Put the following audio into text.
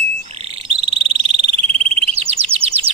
(no speech)